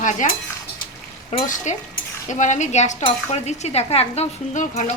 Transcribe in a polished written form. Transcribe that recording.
ভাজা রোস্টে। এবার আমি গ্যাসটা অফ করে দিচ্ছি। দেখো একদম সুন্দর ঘন।